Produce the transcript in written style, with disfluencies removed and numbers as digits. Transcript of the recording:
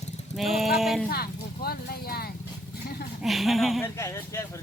แม่น เป็นสร้างผู้คนและยาย เพิ่นใกล้เพิ่นแจ้งเพิ่น